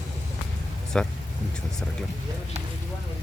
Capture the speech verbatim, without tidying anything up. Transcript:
Sir, కొంచెం సరళ.